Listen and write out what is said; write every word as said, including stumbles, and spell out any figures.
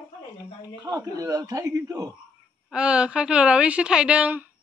खाखिलाराबो थायगोनथ'। ओ खाखिलाराबो एसे थायदों।